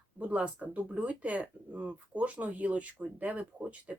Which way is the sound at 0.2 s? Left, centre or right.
Right.